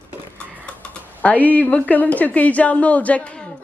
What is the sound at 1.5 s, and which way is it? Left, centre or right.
A woman's voice, left.